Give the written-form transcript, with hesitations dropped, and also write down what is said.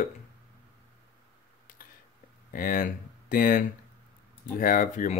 And then you have your